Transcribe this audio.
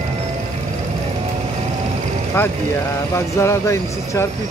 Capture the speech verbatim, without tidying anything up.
Hadi ya. Bak zarardayım. Siz çarpı.